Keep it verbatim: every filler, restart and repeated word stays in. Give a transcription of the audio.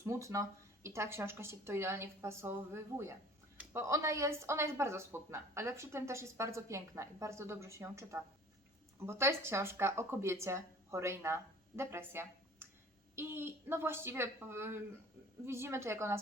Smutno i ta książka się w to idealnie wpasowywuje. Bo ona jest, ona jest bardzo smutna, ale przy tym też jest bardzo piękna i bardzo dobrze się ją czyta. Bo to jest książka o kobiecie chorej na depresję. I no właściwie widzimy to, jak ona